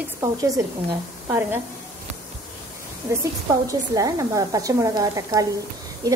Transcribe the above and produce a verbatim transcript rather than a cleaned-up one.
Six pouches இருக்குங்க பாருங்கள். இந்த சிக்ஸ் பவுச்சஸில் நம்ம பச்சை மிளகா, தக்காளி இதை.